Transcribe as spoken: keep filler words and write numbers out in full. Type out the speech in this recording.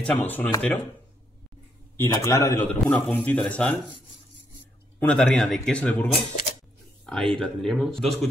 Echamos uno entero y la clara del otro. Una puntita de sal, una tarrina de queso de Burgos, ahí la tendríamos, dos cucharadas.